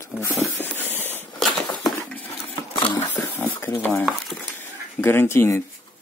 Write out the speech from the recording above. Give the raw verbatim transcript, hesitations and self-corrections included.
Так, открываем. Гарантийный.